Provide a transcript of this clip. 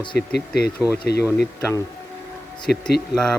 สิทธิเตโช ชโย นิจจัง สิทธิลา